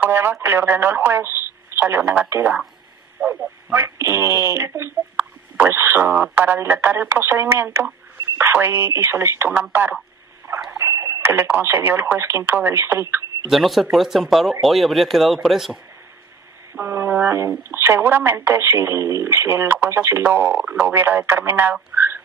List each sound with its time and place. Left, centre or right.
0.1 s a man's voice: right
10.5 s alarm clock: right
10.9 s radio: right
11.5 s speech: right
13.5 s speech: centre
16.8 s speech: right
21.9 s turkey: right